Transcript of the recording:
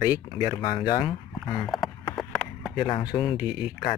Biar panjang. Dia langsung diikat.